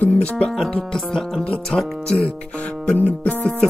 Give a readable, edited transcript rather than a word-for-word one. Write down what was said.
Du mich beeindruckt, hast ne andere Taktik. Bin ein bisschen.